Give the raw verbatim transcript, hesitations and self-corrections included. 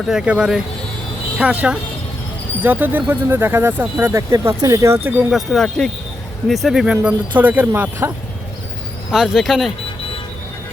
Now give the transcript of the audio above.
একেবারে ঠাসা, যতদূর পর্যন্ত দেখা যাচ্ছে আপনারা দেখতে পাচ্ছেন। এটা হচ্ছে গুমগাছতলা ঠিক নিচে বিমানবন্দর সড়কের মাথা, আর যেখানে।